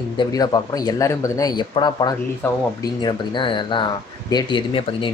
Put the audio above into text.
இந்த வீடியோவில் பார்க்க போகிறோம். எல்லாரும் பார்த்தீங்கன்னா எப்படா படம் ரிலீஸ் ஆகும் அப்படிங்கிற பார்த்தீங்கன்னா எல்லாம் டேட் எதுவுமே பார்த்தீங்கன்னா.